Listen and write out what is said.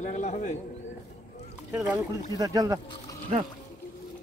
ছেড়ে দাও, আমি খুলে দিচ্ছি, জল দাও।